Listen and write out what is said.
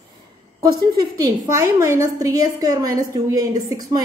Question 15. 5 minus 3a square minus 2a into 6.